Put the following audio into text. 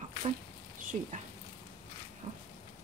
好，赞，水啦。好。